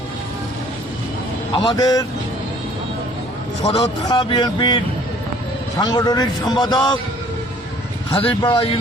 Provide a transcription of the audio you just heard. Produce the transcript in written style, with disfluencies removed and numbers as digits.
আমাদের সদর থানা বিএনপির সাংগঠনিক সম্পাদক হাজিরপাড়া।